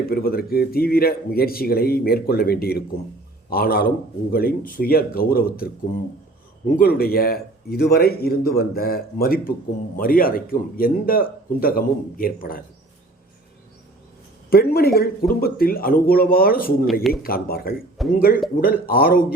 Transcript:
பெறுவதற்கு தீவிர முயற்சிகளை மேற்கொள்ள வேண்டியிருக்கும். ஆனாலும் உங்களின் சுய கௌரவத்திற்கும் உங்களுடைய இதுவரை இருந்து வந்த மதிப்புக்கும் மரியாதைக்கும் எந்த குந்தகமும் ஏற்படாது. பெண்மணிகள் குடும்பத்தில் அனுகூலமான சூழ்நிலையை காண்பார்கள். உங்கள் உடல் ஆரோக்கிய